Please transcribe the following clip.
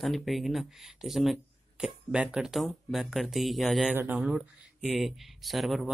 नहीं पड़ेगी ना। तो इसे मैं बैक करता हूँ, बैक करते ही आ जाएगा डाउनलोड। ये सर्वर।